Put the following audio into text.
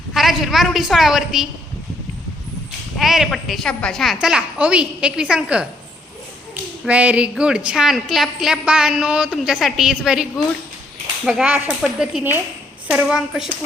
हा राजवीर, मारुडी 16वरती. अरे पट्टे, शाब्बाश. हां, चला ओवी, 21 अंक. व्हेरी गुड, छान. क्लॅप क्लॅप बाळांनो तुमच्यासाठीच. Very good. बघा, अशा पद्धतीने सर्व अंक शिकून.